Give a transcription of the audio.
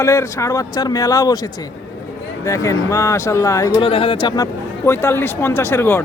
ষাঁড় বাচ্চার মেলা বসেছে দেখেন মাশাআল্লাহ। এগুলো দেখা যাচ্ছে আপনার 45-50-এর গড়।